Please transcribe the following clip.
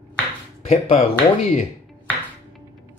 Pepperoni.